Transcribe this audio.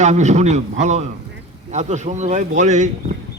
আমি শুনি ভালো, এত সুন্দরভাবে বলে।